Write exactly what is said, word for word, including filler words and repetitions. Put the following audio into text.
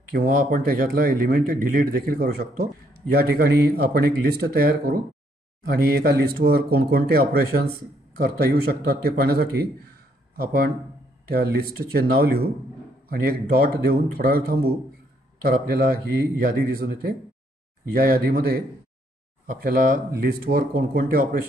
किंवा आपण त्याच्यातला एलिमेंट डिलीट देखील करू शकतो. या ठिकाणी आपण एक लिस्ट तयार करू आणि एका लिस्टवर कोणकोणते ऑपरेशन्स करता येऊ शकतात ते पाहण्यासाठी आपण त्या लिस्टचे नाव लिहू आणि एक डॉट देऊन थोडा वेळ थांबू, तर आपल्याला ही यादी दिसून येते. या यादीमध्ये आपल्याला लिस्टवर कोणकोणते ऑपरेशन.